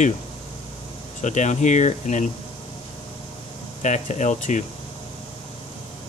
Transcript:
So down here and then back to L2.